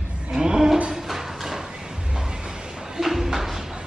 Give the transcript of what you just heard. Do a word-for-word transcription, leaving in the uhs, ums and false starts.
Mm.